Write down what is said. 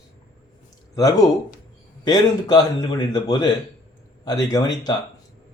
ரகு பேருந்துக்காக நின்று கொண்டிருந்த போது அதை கவனித்தான்.